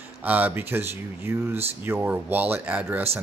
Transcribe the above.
because you use your wallet address and